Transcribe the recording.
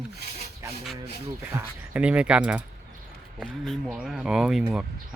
กันลูกกระตา อันนี้ไม่กันเหรอ ผมมีหมวกแล้วครับ อ๋อ มีหมวก